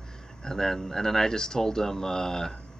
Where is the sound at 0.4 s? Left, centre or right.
Centre.